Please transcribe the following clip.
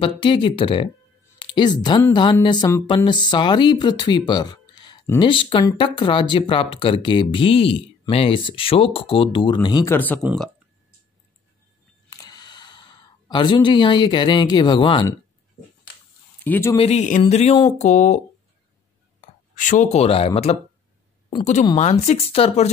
पत्ते की तरह इस धन धान्य संपन्न सारी पृथ्वी पर निष्कंटक राज्य प्राप्त करके भी मैं इस शोक को दूर नहीं कर सकूंगा। अर्जुन जी यहां ये कह रहे हैं कि भगवान, ये जो मेरी इंद्रियों को शोक हो रहा है, मतलब उनको जो मानसिक स्तर पर।